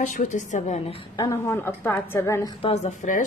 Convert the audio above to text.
حشوة السبانخ، أنا هون قطعت سبانخ طازة fresh.